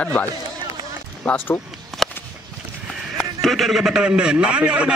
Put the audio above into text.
Ball last two. தூக்கி அடிக்கப்பட்ட வந்து.